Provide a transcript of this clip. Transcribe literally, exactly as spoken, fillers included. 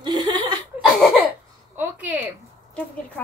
Okay. Don't forget to cross.